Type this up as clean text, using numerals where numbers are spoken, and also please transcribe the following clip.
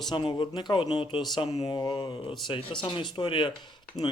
Самого виробника, одного того самого цей. Та сама історія, ну,